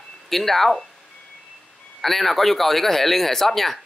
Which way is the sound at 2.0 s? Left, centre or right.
Centre.